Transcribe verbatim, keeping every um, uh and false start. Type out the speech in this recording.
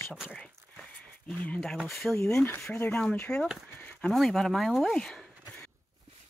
Shelter. And I will fill you in further down the trail. I'm only about a mile away.